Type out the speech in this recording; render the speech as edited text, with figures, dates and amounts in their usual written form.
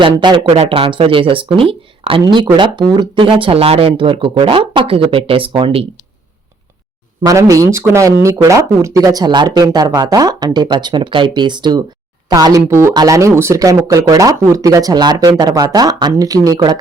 ఇదంతా కూడా ట్రాన్స్ఫర్ చేసేసుకుని అన్నీ కూడా పూర్తిగా చల్లారేంత వరకు కూడా పక్కకు పెట్టేసుకోండి. మనం వేయించుకున్న అన్ని కూడా పూర్తిగా చల్లారిపోయిన తర్వాత, అంటే పచ్చిమిరపకాయ పేస్టు, తాలింపు, అలానే ఉసిరికాయ ముక్కలు కూడా పూర్తిగా చల్లారిపోయిన తర్వాత అన్నిటిని కూడా